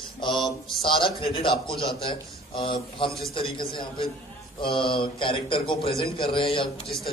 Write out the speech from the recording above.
सारा क्रेडिट आपको जाता है। हम जिस तरीके से यहाँ पे कैरेक्टर को प्रेजेंट कर रहे हैं या जिस।